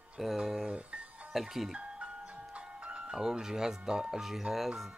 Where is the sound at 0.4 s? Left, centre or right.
Centre.